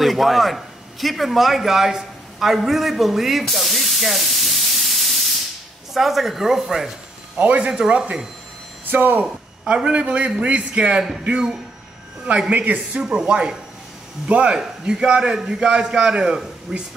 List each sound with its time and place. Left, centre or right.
0.0 s a man's voice: centre
3.4 s spray: centre
5.9 s a man's voice: centre
7.4 s speech: right
8.9 s speech: right
9.8 s a man's voice: right
12.3 s speech: right
13.0 s a man's voice: centre